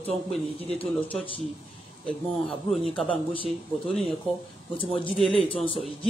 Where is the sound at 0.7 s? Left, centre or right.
Centre.